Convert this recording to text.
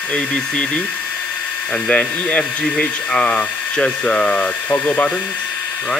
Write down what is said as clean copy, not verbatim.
A, B, C, D, and then E, F, G, H are just toggle buttons, right?